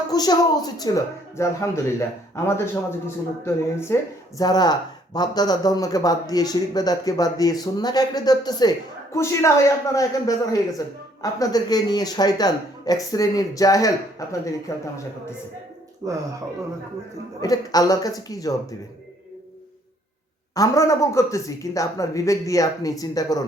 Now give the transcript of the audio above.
খুশি হওয়া উচিত ছিল যে আলহামদুলিল্লাহ আমাদের সমাজে কিছু লোক তৈরি হয়েছে যারা বাপদাদার ধর্মকে বাদ দিয়ে, শিরিক বেদাতকে বাদ দিয়ে সুন্নাহকে আঁকড়ে ধরতেছে। খুশি না হয়ে আপনারা এখন বেজার হয়ে গেছেন। আপনাদেরকে নিয়ে শয়তান, এক শ্রেণীর জাহেল আপনাদের খেল তামাশা করতেছে। এটা আল্লাহর কাছে কি জবাব দিবেন? আমরা না ভুল করতেছি, কিন্তু আপনার বিবেক দিয়ে আপনি চিন্তা করুন।